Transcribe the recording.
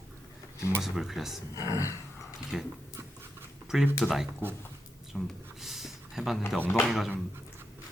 뒷모습을 그렸습니다. 이렇게 풀잎도 나 있고 좀 해봤는데 엉덩이가 좀.